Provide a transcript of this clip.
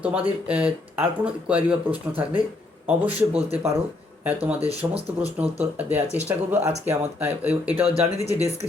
তোমাদের আর কোনো কোয়ারি বা প্রশ্ন থাকলে অবশ্যই বলতে পারো, তোমাদের সমস্ত প্রশ্ন উত্তর দেওয়ার চেষ্টা করবো। আজকে আমার এটাও জানিয়ে দিচ্ছি।